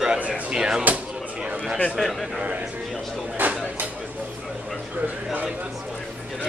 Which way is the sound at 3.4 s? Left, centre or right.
Right.